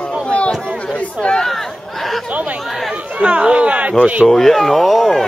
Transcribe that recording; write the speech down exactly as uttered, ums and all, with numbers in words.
Oh my God. No, estuvo bien, no.